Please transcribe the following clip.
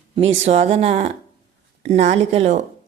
మీ శోధన నాళికలో.